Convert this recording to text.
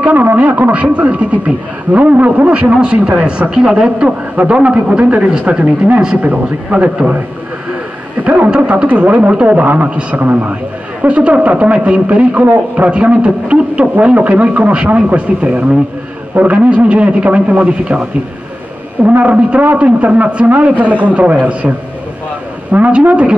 Non è a conoscenza del TTP, non lo conosce, non si interessa. Chi l'ha detto? La donna più potente degli Stati Uniti, Nancy Pelosi, l'ha detto lei. E però è un trattato che vuole molto Obama, chissà come mai. Questo trattato mette in pericolo praticamente tutto quello che noi conosciamo in questi termini: organismi geneticamente modificati, un arbitrato internazionale per le controversie. Immaginate che